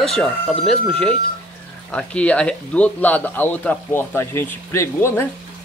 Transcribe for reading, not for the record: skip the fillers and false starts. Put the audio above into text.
Assim, ó, tá do mesmo jeito. Aqui do outro lado, a outra porta a gente pregou, né?